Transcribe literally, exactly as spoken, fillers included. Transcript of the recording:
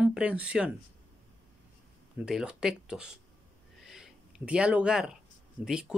Comprensión de los textos, dialogar, discutir.